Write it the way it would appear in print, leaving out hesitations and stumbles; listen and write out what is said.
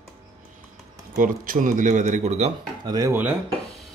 കുറച്ചൊന്ന് ഇതിൽ വിതറി കൊടുക്കാം. അതേപോലെ.